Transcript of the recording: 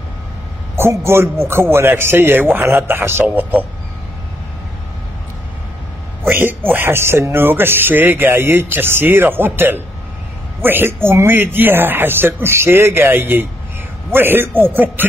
Kun goor buu ka wanaagsan yahay waxaan hadda Xasan wato. Wixii uu Xasan nooga sheegayey Jasiira Hotel, wixii uu miidiyaha Xasan u sheegayey, wixii uu ku.